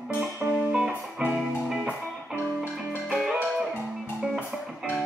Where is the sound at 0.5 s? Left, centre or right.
Right.